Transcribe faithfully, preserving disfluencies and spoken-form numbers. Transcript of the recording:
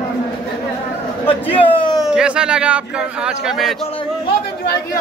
कैसा लगा आपका आज का मैच? बहुत एंजॉय किया।